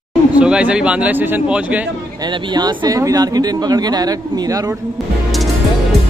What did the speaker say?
So guys अभी Bandra station पहुंच गए एंड अभी यहाँ से विरार की ट्रेन पकड़ के डायरेक्ट मीरा रोड।